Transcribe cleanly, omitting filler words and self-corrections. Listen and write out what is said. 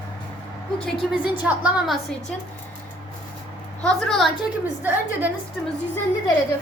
Bu kekimizin çatlamaması için hazır olan kekimizi de önceden ısıttığımız 150 derece.